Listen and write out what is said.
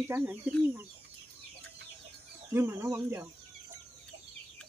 Trái này chín ngon nhưng mà nó vẫn giòn.